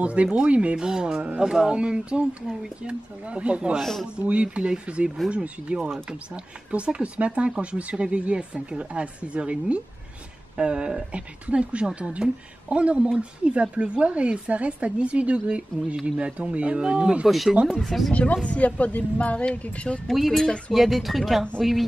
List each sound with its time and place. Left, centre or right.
0.0 s speech: right
0.7 s speech: right
1.7 s speech: right
11.1 s speech: right
16.2 s speech: right
16.6 s speech: right
17.3 s speech: centre
18.1 s speech: left
20.1 s speech: centre